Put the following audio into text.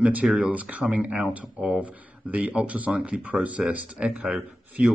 Materials coming out of the ultrasonically processed EcoFuel.